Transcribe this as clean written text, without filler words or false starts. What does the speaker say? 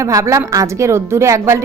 ভাবলাম আজকে রোদ্দুরে এক বালতি।